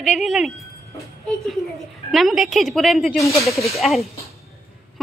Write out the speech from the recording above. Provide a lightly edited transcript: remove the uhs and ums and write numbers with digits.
ଡେରି ହେଲାଣି ନା, ମୁଁ ଦେଖେଇଛି ପୁରା ଏମିତି ଜୁମ୍ କରି ଦେଖେଇଦେଇଛି ଆହାରି।